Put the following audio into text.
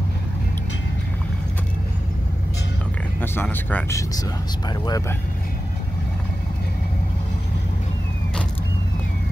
Okay, that's not a scratch, it's a spider web.